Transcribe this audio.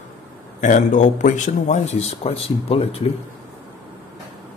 And the operation wise is quite simple actually.